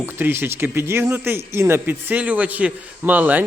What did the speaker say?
Трішечки підігнутий і на підсилювачі маленький.